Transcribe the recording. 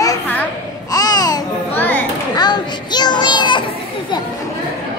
Huh? What? You.